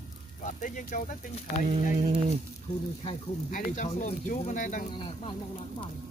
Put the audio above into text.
បើអត់ទេយើងចូលទៅទិញត្រី ខូនខែឃុំ ឯនេះចង់ស្លម្ជូរប៉ុន្តែដឹង បានមកបាន។